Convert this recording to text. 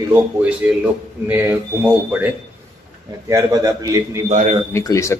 લોક હોય છે, એ લોકને ઘુમાવવું પડે, ત્યારબાદ આપણે લિફ્ટની બહાર નીકળી શકીએ.